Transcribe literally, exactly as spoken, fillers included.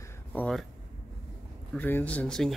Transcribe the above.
और rain sensing.